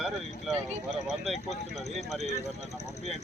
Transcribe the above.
ఇట్లా వరద ఎక్కువ వస్తున్నది, మరి ఎవరినైనా పంపించండి.